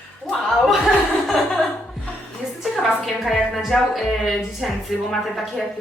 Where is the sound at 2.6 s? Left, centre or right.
Centre.